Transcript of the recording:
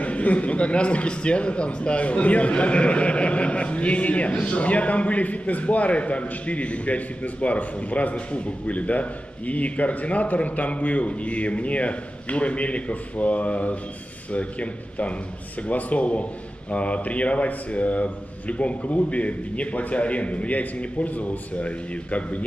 Ну, как раз таки стены там ставил. Нет, не-не-не. У меня там были фитнес-бары, там 4 или 5 фитнес-баров в разных клубах были, да. И координатором там был, и мне Юра Мельников с кем-то там согласовывал тренировать в любом клубе, не платя аренду. Но я этим не пользовался и как бы не